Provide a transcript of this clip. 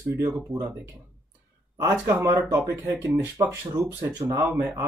Video को पूरा देखें। आज का हमारा टॉपिक है कि निष्पक्ष रूप से चुनाव में।